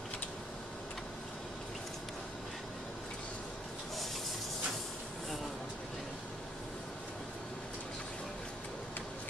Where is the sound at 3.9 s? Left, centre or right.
Centre.